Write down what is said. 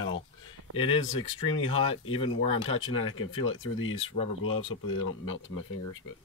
It is extremely hot, even where I'm touching it, I can feel it through these rubber gloves. Hopefully they don't melt to my fingers, but.